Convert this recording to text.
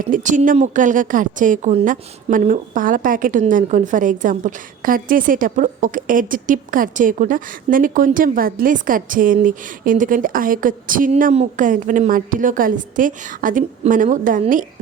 చిన్న ముక్కలుగా కట్ చేయకుండా మనము పాల ప్యాకెట్ ఉందనుకోండి, for example cut చేసేటప్పుడు ఒక edge tip cut చేయకుండా దాన్ని కొంచెం వదిలేసి కట్ చేయండి. ఎందుకంటే ఆ యొక్క చిన్న ముక్క అనేటువంటి మట్టిలో కలిస్తే అది మనము దాన్ని